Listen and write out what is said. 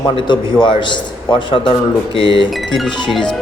সম্মানিত ভিউয়ার্স, অসাধারণ লুকে 30 সিরিজ।